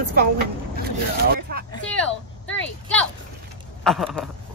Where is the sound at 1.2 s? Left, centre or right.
Right.